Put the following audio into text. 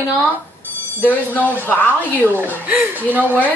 There is no value. You know, where